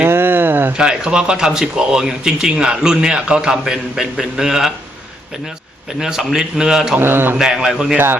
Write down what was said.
ใช่เขาว่าเขาทำ10 กว่าองค์อย่างจริง ๆอ่ะรุ่นเนี้ยเขาทำเป็นเนื้อสำริดเนื้อทองเหลืองทองแดงอะไรพวกเนี้ย ครับ